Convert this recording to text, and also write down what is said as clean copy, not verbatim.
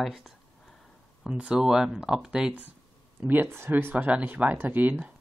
Und so Updates wird es höchstwahrscheinlich weitergehen.